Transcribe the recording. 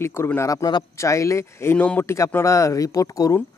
Click করবেন। আর আপনারা চাইলে এই নম্বরটিকে আপনারা রিপোর্ট করুন।